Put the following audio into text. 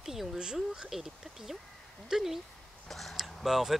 Papillons de jour et les papillons de nuit. Bah en fait,